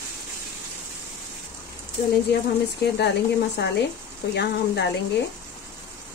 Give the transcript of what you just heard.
चलें जी, अब हम इसके डालेंगे मसाले। तो यहाँ हम डालेंगे।